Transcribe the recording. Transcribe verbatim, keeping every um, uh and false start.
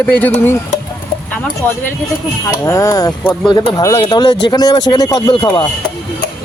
পেয়েছো তুমি? আমার কদবেল খেতে খুব ভালো। হ্যাঁ, কদবেল খেতে ভালো লাগে। তাহলে যেখানে যাবে সেখানে কদবেল খাবা।